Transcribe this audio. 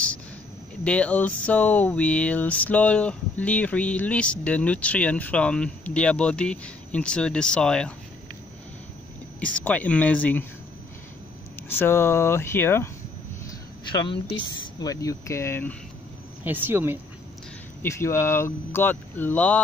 They also will slowly release the nutrient from their body into the soil. It's quite amazing. So here, from this, what you can assume it, if you are got lot